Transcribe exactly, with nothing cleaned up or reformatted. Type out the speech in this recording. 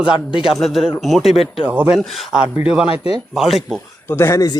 যার দিকে আপনাদের মোটিভেট হবেন আর ভিডিও বানাইতে ভালো ঠেকবো। তো দেখেন এই যে।